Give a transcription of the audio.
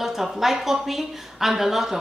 Lot of lycopene and a lot of